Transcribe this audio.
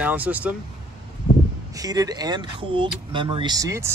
Sound system, heated and cooled memory seats.